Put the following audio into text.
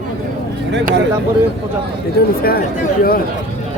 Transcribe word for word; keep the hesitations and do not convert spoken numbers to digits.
অনেক ভালো। দাম পড়বে পঁচাত্তর। এটা নিছে।